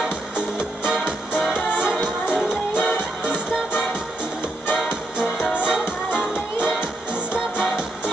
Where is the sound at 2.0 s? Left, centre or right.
Centre.